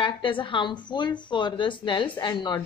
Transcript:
Act as a harmful for the snails and not.